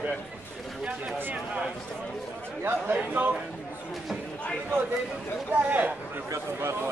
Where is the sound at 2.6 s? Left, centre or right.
Right.